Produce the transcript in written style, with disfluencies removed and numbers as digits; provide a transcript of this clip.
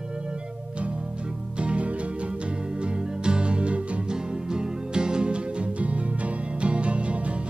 (no speech)